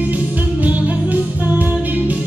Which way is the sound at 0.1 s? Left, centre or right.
Right.